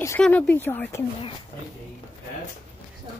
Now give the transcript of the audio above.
It's gonna be dark in there. So.